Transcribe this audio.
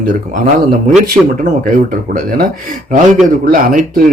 இருக்கும். ஆனால் அந்த முயற்சியை மட்டும் நம்ம கைவிட்டுறக்கூடாது. ஏன்னா ராகு கேதுக்குள்ள அனைத்து